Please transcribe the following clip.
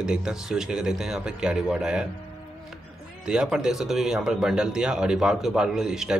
देखते हैं, स्विच करके देखते हैं यहाँ पर क्या रिवॉर्ड आया है। तो यहाँ पर देख सकते हो यहाँ पर बंडल दिया और रिवॉर्ड के बाद इस टाइप।